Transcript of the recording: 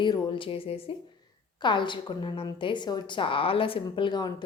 Role చేసేసి కాల్చుకున్నాను అంతే. So చాలా సింపుల్గా ఉంటుంది.